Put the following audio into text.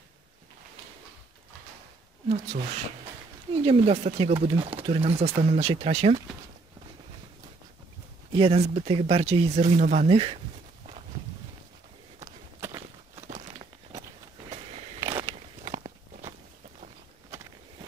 No cóż, idziemy do ostatniego budynku, który nam został na naszej trasie. Jeden z tych bardziej zrujnowanych.